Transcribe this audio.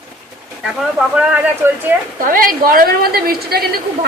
এখনো পকোড়া ভাজা চলছে। তবে এই গরমের মধ্যে বৃষ্টিটা কিন্তু খুব।